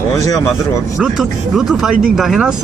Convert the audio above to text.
좋은 시간 만들어 봅시다. Route finding 다 해놨어.